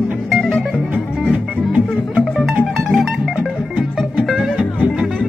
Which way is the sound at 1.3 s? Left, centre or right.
Right.